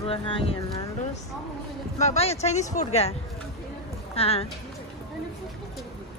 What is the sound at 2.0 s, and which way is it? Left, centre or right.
Speech, centre.